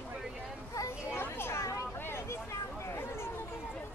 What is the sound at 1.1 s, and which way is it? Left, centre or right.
Children playing, left.